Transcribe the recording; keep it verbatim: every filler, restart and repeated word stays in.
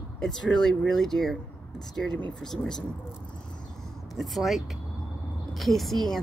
It's really, really dear. It's dear to me for some reason. It's like Casey.